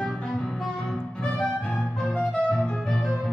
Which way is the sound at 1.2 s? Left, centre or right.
Centre.